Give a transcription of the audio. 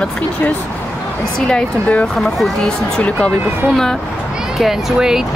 Wat frietjes. En Sila heeft een burger, maar goed, die is natuurlijk alweer begonnen. Can't wait.